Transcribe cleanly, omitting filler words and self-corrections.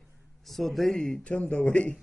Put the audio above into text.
So they turned away.